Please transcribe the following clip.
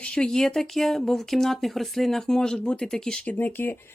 Якщо є таке, бо в кімнатних рослинах можуть бути такі шкідники.